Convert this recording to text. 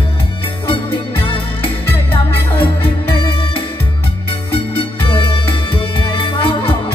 Không tình nào say đắm hơn tình đây. Rồi một ngày pháo hồng.